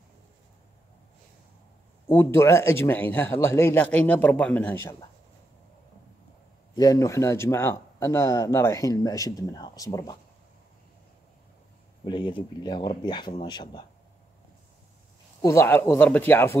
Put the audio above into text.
والدعاء أجمعين، ها الله لا يلاقينا بربع منها ان شاء الله، لأنه إحنا جماعة أنا رايحين ما أشد منها، اصبر بقى والعياذ بالله، وربي يحفظنا ان شاء الله. وضربت يعرفوا.